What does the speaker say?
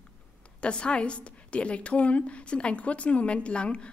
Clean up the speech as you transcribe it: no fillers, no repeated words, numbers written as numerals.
Das heißt, die Elektronen sind einen kurzen Moment lang